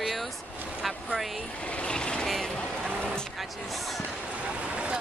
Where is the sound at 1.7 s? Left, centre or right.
Left.